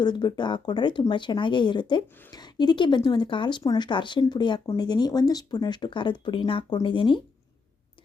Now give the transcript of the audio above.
ತುರಿದ್ಬಿಟ್ಟು ಹಾಕ್ಕೊಂಡ್ರೆ ತುಂಬ ಚೆನ್ನಾಗೇ ಇರುತ್ತೆ. ಇದಕ್ಕೆ ಬಂದು ಒಂದು 1/4 ಸ್ಪೂನಷ್ಟು ಅರಿಶಿನ ಪುಡಿ ಹಾಕ್ಕೊಂಡಿದ್ದೀನಿ, 1 ಸ್ಪೂನಷ್ಟು ಖಾರದ ಪುಡಿನ ಹಾಕ್ಕೊಂಡಿದ್ದೀನಿ.